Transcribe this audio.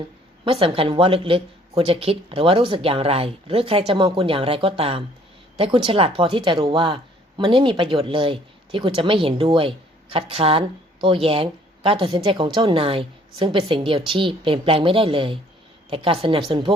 ไม่สำคัญว่าลึกๆ คุณจะคิดหรือว่ารู้สึกอย่างไร หรือใครจะมองคุณอย่างไรก็ตาม แต่คุณฉลาดพอที่จะรู้ว่ามันไม่มีประโยชน์เลย ที่คุณจะไม่เห็นด้วย คัดค้าน โต้แย้ง การตัดสินใจของเจ้านาย ซึ่งเป็นสิ่งเดียวที่เปลี่ยนแปลงไม่ได้เลย แต่การสนับสนุนพวก